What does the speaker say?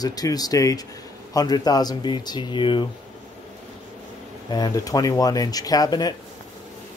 A two-stage 100,000 BTU and a 21-inch cabinet.